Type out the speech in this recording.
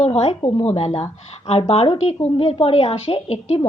হয় কুম্ভ মেলা। আর 12টি কুম্ভের পরে আসে একটি।